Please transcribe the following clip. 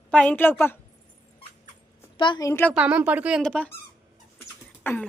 పా ఇంట్లోకి పా, పా ఇంట్లోకి పా. అమ్మమ్మ పడుకో ఎంత పా. అమ్మ.